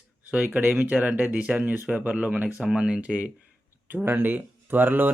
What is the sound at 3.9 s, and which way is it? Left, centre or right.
Speech, right.